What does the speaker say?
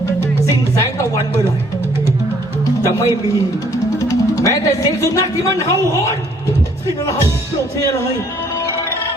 สิ้นแสงตะวันเมื่อไหร่ จะไม่มี แม้แต่เสียงสุนัขที่มันเห่าหอน ใช่ไหมล่ะพระองค์ใช่อะไร